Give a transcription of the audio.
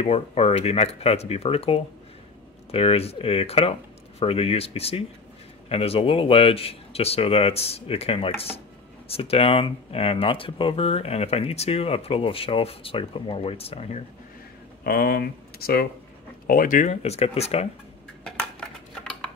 Keyboard or the MakaPad to be vertical. There is a cutout for the USB-C, and there's a little ledge just so that it can like sit down and not tip over. And if I need to, I put a little shelf so I can put more weights down here. So all I do is get this guy.